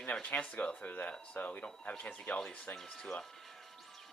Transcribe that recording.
Didn't have a chance to go through that, so we don't have a chance to get all these things to.